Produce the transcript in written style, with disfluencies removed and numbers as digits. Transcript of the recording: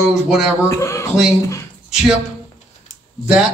Whatever, clean, chip. That.